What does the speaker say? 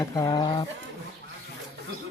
นะครับ